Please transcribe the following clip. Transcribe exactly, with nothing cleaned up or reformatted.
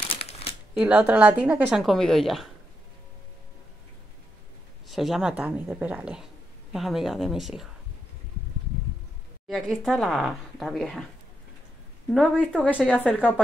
Y la otra latina que se han comido ya. Se llama Tami de Perales. Es amiga de mis hijos. Y aquí está la, la vieja. No he visto que se haya acercado para